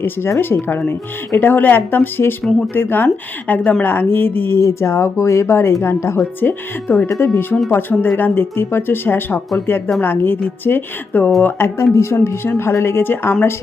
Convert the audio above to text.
এসে যাবে সেই কারণে। এটা হলো একদম শেষ মুহূর্তের গান, একদম রাঙিয়ে দিয়ে যাও গো এবার এই গানটা হচ্ছে। তো এটা তো ভীষণ পছন্দের গান, দেখতেই পাচ্ছ স্যার সকলকে একদম রাঙিয়ে দিচ্ছে। তো একদম ভীষণ ভীষণ ভালো লেগেছে। আমরা।